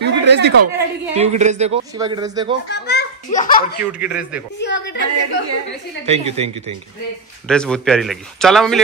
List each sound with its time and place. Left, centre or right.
0.0 s a sound: right
1.1 s speech: centre
2.7 s a child's voice: left
3.8 s a man's voice: centre
4.6 s a woman's voice: left
6.0 s speech: centre
7.4 s a man's voice: centre